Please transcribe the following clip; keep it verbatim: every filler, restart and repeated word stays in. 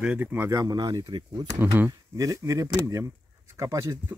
Verde, cum aveam în anii trecuți, Uh-huh. ne, ne reprindem.